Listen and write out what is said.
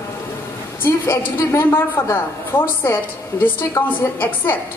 Chief Executive Member for the aforesaid District Council except.